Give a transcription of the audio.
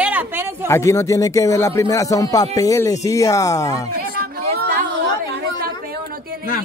Aquí no tiene que ver la primera, son papeles, hija. Está joven, no está feo, no tiene.